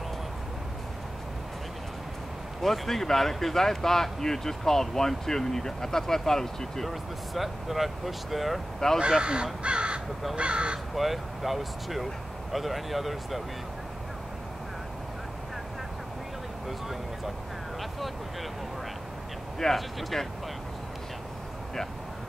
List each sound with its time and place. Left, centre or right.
2.6 s speech: centre
6.9 s speech: centre
8.7 s speech: centre
9.2 s speech: centre
11.0 s speech: centre
19.6 s speech: centre